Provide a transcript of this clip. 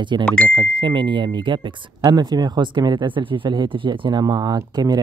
يأتينا بدقة 8 ميجا بكسل. أما فيما يخص كاميرا السيلفي فالهاتف يأتينا مع كاميرا.